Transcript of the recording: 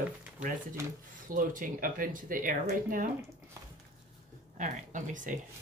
Residue floating up into the air right now. All right, let me see.